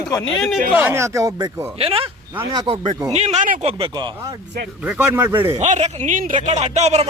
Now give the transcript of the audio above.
ನಿಂತ್ಕೋ, ನೀನ್ ನಿಂತ್ಕೋ. ನಾನು ಯಾಕೆ ಹೋಗ್ಬೇಕು? ಏನ? ನಾನು ಯಾಕೆ ಹೋಗ್ಬೇಕು? ನೀನ್ ನಾನೇ ಹೋಗ್ಬೇಕು? ರೆಕಾರ್ಡ್ ಮಾಡಬೇಡಿ. ಹಾ, ನೀನ್ ರೆಕಾರ್ಡ್ ಅಡ್ಡ ಬರಬೇಡ.